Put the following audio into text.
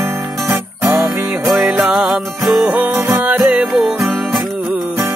আমি হইলাম তোমারে বন্ধু।